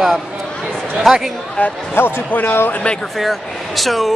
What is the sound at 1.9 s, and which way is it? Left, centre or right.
Speech, left.